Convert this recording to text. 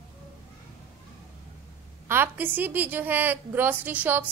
आप किसी भी जो है ग्रॉसरी शॉप।